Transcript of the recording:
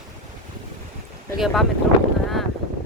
여기가 마음에 들었구나.